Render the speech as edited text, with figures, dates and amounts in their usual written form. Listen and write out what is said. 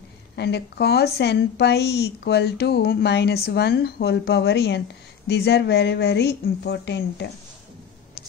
And cos n pi equal to minus 1 whole power n. These are very very important.